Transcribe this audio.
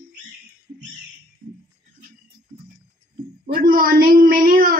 Good morning. Meaning.